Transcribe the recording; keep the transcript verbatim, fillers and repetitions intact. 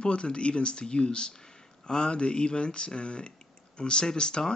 Important events to use are the events uh, on save start.